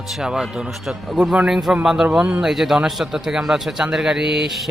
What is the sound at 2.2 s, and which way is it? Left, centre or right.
Speech, right.